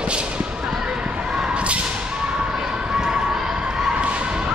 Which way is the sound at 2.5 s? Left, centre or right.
Centre.